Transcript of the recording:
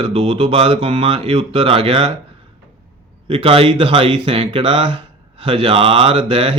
2 توں بعد کوما، ایہہ اتر آ گیا۔ اکائی، دہائی، سینکڑا، ہزار، دہ۔